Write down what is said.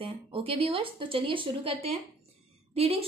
हैं। Okay viewers, तो चलिए शुरू करते हैं। रीडिंग।